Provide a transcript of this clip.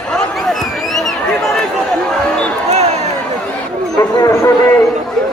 সুপ্রিয় সুধী।